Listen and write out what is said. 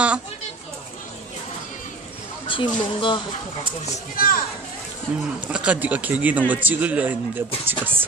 지금 뭔가 아까 네가 개기던 거 찍으려 했는데 못 찍었어.